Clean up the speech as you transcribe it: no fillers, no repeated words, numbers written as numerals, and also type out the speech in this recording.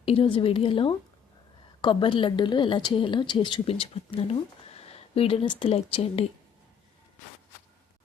ఈరోజు వీడియోలో కొబ్బరి లడ్డూలు ఎలా చేయాలో చేసి చూపించబోతున్నాను. వీడియో నచ్చితే లైక్ చేయండి.